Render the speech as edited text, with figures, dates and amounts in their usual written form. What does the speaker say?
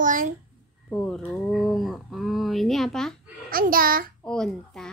Burung. Oh, ini apa? Anda. Unta.